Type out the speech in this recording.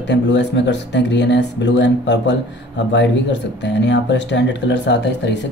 हैं, blue S में कर सकते हैं, green S, blue and purple, आप वाइट भी कर सकते हैं। यानी यहाँ पर स्टैंडर्ड कलर्स आता है, इस तरीके से।